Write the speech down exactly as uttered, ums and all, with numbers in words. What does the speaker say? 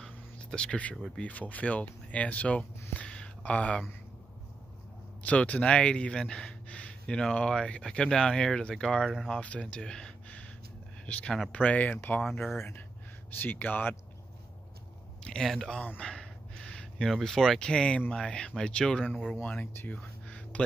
That the scripture would be fulfilled. And so, um, so tonight even, you know, I, I come down here to the garden often to just kind of pray and ponder and seek God. And, um, you know, before I came, my, my children were wanting to play.